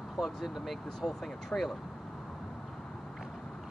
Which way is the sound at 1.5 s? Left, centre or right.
Left.